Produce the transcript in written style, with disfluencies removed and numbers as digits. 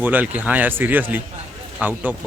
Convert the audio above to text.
बोलाल की हां यार, seriously out of.